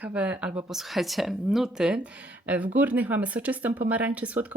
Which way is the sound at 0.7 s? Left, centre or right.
Centre.